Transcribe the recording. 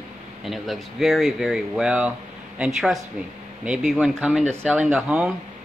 And it looks very, very well. And trust me, maybe when coming to selling the home,